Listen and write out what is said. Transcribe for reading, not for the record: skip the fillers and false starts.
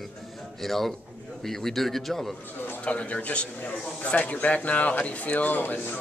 You know, we did a good job of it. Talking to Derek, just the fact you're back now, how do you feel? And